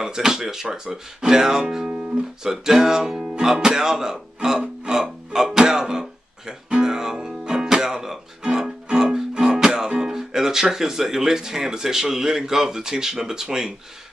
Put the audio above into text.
It's actually a strike. So down, up, down, up, up, up, up, down, up. Okay, down, up, down, up, up, up, up, down, up. And the trick is that your left hand is actually letting go of the tension in between.